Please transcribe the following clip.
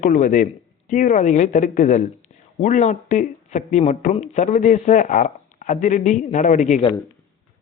மேற்கொள்வது, தீவிரவாதிகளை தடுக்குதல், உள்நாட்டு சக்தி மற்றும் சர்வதேச அதிரடி நடவடிக்கைகள்.